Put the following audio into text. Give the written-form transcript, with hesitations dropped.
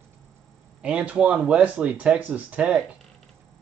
Antoine Wesley, Texas Tech.